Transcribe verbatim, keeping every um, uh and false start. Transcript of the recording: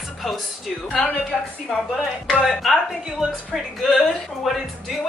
Supposed to. I don't know if y'all can see my butt, but I think it looks pretty good for what it's doing.